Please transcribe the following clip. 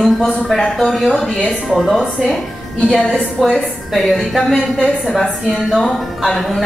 Un posoperatorio 10 o 12 y ya después periódicamente se va haciendo alguna.